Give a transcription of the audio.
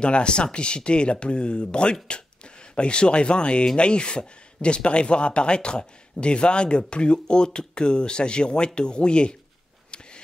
Dans la simplicité la plus brute, il serait vain et naïf d'espérer voir apparaître des vagues plus hautes que sa girouette rouillée.